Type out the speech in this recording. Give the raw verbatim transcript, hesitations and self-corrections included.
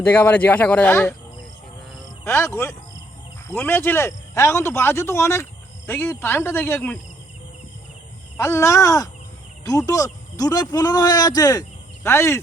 দেখা পারে জিজ্ঞাসা করা যাবে। হ্যাঁ, ঘুমিয়েছিলে? হ্যাঁ, এখন তো বাজে তো অনেক। দেখি টাইমটা দেখি এক মিনিট। আল্লাহ, দুটো দুটোই পনেরো হয়ে গেছে গাইস।